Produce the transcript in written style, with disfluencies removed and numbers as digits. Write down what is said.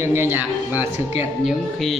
Nghe nhạc và sự kiện những khi.